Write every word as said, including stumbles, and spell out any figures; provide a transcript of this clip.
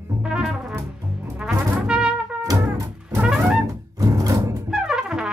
(no speech)